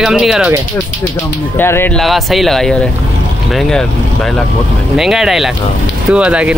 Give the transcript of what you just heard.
कम नहीं करोगे यार? रेट लगा सही लगा यार। महंगा है 2.5 लाख, बहुत महंगा है 2.5 लाख। हाँ। तू बता।